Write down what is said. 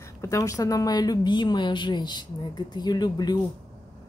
Потому что она моя любимая женщина. Я, говорит, ее люблю.